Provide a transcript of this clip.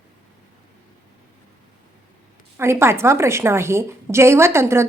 आणि पाचवा प्रश्न आहे, जैवतंत्र.